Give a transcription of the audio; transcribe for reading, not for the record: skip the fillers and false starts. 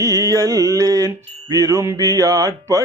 அல்லேன் விரும்பி ஆட்ப.